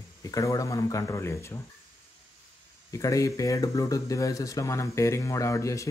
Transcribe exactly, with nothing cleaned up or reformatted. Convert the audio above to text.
ఇక్కడ కూడా మనం కంట్రోల్ చేయొచ్చు. ఇక్కడ ఈ పేర్డ్ బ్లూటూత్ డివైసెస్లో మనం pairing mode out చేసి.